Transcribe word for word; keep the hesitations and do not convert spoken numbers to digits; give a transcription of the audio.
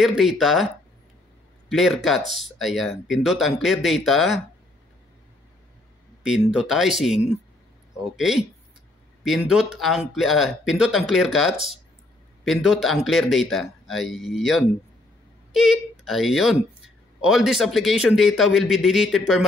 Data, clear cache. Ayan. Pindot ang clear data. Pindotizing. Okay. Pindot ang uh, pindot ang clear cache. Pindot ang clear data. Ayun. It. Ayun. All this application data will be deleted permanently.